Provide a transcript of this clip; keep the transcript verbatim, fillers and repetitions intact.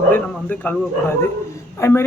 வந்து நம்ம வந்து கழுவக்கூடாது. அதுமாதிரி.